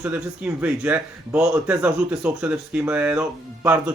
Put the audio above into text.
Przede wszystkim wyjdzie, bo te zarzuty są przede wszystkim no, bardzo